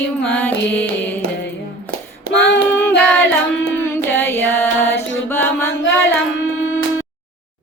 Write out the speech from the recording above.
ನಿಮಗೆ ಜಯ ಮಂಗಳಂ, ಜಯ ಶುಭ ಮಂಗಳಂ.